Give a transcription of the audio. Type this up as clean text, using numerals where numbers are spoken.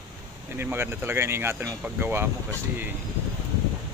Hindi maganda talaga, iniingatan mo paggawa mo kasi.